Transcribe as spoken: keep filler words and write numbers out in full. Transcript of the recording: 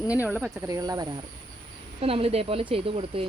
ഇങ്ങനെയുള്ള പച്ചക്കറികളിലാണ് വരാറ്. അപ്പോൾ നമ്മൾ ഇതേപോലെ ചെയ്ത് കൊടുത്തു.